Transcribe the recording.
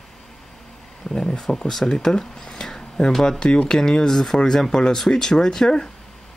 Let me focus a little. But you can use, for example, a switch right here.